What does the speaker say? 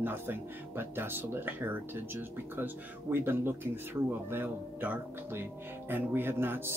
Nothing but desolate heritages, because we've been looking through a veil darkly and we have not